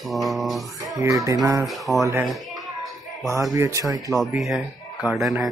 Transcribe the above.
और ये dinner hall है, बाहर भी अच्छा एक लॉबी है, गार्डन है।